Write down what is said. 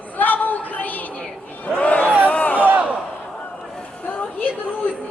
Слава Україні! Дорогі друзі!